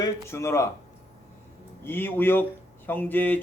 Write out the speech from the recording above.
주노라. 이우혁 형제의.